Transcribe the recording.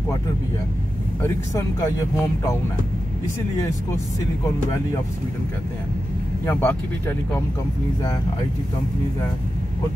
Quarter भी है। Ericsson का ये होम टाउन है, इसीलिए इसको silicon valley of Sweden कहते हैं। यहाँ बाकी भी टेलीकॉम कंपनीज हैं, IT companies हैं और।